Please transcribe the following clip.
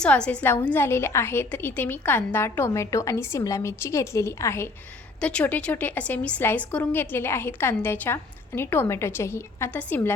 Sauces लावून झालेले आहे. तर इथे मी कांदा, टोमॅटो आणि सिमला मिरची घेतलेली आहे. तर छोटे छोटे असे मी स्लाइस करून घेतलेले आहेत कांद्याच्या आणि टोमॅटोच्याही. आता सिमला.